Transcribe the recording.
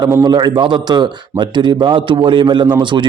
എന്നുള്ള ഇബാദത്ത് മറ്റൊരു ഇബാദത്ത് പോലെയുമല്ല നമ്മൾ സൂചിപ്പിച്ചു.